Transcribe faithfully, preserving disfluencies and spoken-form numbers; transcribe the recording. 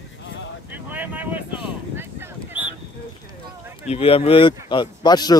U V M really, uh, Rochester.